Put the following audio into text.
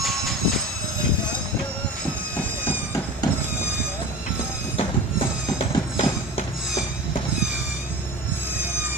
(no speech)